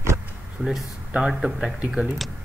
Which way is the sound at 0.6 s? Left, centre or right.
Centre.